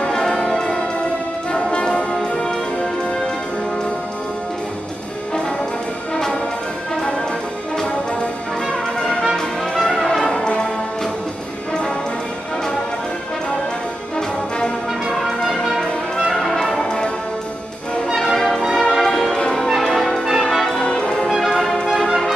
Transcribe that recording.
(no speech)